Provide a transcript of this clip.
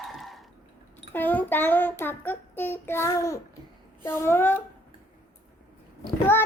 나는 닭꼭지가 너무 좋아.